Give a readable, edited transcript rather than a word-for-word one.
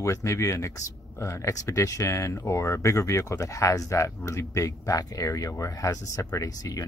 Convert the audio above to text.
With maybe an Expedition or a bigger vehicle that has that really big back area where it has a separate AC unit.